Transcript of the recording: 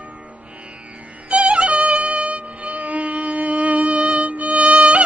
(no speech)